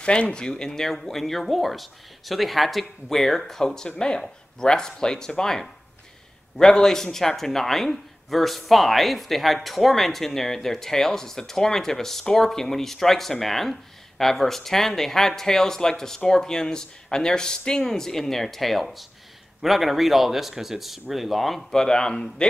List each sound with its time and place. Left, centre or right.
0.0 s speech: left; by 21.6 s centre
21.6 s speech: centre